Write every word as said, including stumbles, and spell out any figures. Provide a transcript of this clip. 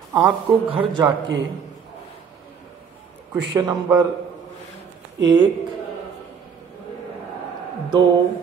आपको घर जाके क्वेश्चन नंबर एक, दो।